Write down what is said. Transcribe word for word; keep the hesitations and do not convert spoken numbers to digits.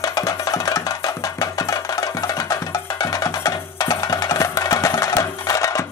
(no speech)